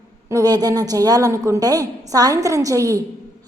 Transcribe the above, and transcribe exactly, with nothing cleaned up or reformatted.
నువ్వేదైనా చేయాలనుకుంటే సాయంత్రం చెయ్యి.